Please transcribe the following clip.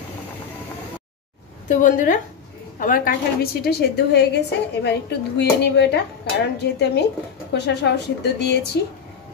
তো বন্ধুরা, আমার কাঁঠাল বিচিটা সেদ্ধ হয়ে গেছে। এবার একটু ধুয়ে নিব এটা, কারণ যেহেতু আমি খোসা সহ সিদ্ধ দিয়েছি।